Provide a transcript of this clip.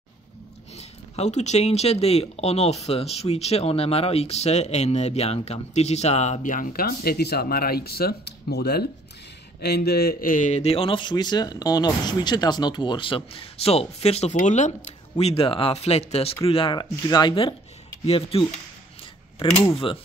How to change the on-off switch on MaraX and Bianca. This is a Bianca, it is a MaraX model, and the on-off switch does not work. So first of all, with a flat screwdriver, you have to remove.